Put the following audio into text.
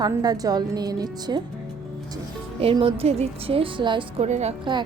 ঠান্ডা জল নিয়ে নিচ্ছে। এর মধ্যে দিচ্ছে স্লাইস করে রাখা।